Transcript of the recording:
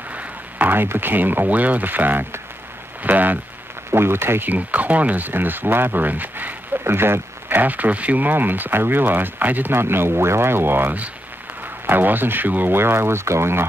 I became aware of the fact that we were taking corners in this labyrinth that after a few moments I realized I did not know where I was. I wasn't sure where I was going or